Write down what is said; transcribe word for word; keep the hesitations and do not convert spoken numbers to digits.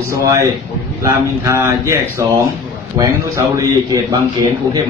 ซอยรามอินทราแยกสองแขวงอนุสาวรีย์เขตบางเขนกรุงเทพ